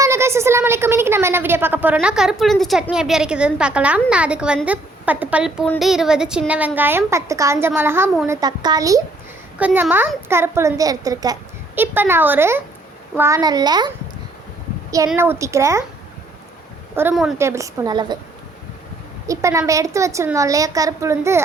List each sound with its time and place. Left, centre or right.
0.0 s a woman's voice: centre
16.9 s a child's voice: centre
19.3 s a child's voice: centre